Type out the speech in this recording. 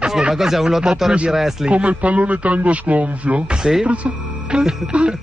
Scusa, ma cos'è un lottatore di wrestling? Come il pallone tango sgonfio. Sì?